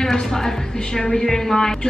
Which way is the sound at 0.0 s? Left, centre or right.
Centre.